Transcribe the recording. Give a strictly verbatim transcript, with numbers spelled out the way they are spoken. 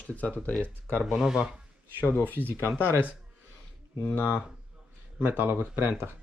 Sztyca tutaj jest karbonowa, siodło Fizik Antares na metalowych prętach.